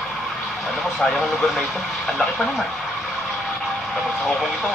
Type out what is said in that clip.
Alam mo, sayang ang lugar na ito. Ang laki pa naman. Kapag sa Hong Kong ito,